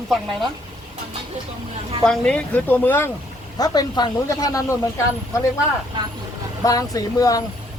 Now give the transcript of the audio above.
ฝั่งไหนนะ ฝั่งนี้คือตัวเมือง ฝั่งนี้คือตัวเมือง ถ้าเป็นฝั่งนู้นก็ท่าน้ำนนท์เหมือนกันเขาเรียกว่า บางสีเมือง บางสีเมือง